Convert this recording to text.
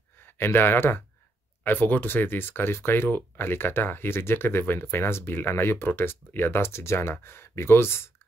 And hata I forgot to say this, Khalif Kairo alikataa, he rejected the finance bill ana hiyo protest ya Thursday jana because.